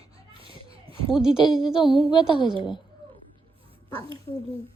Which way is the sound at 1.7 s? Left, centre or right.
Centre.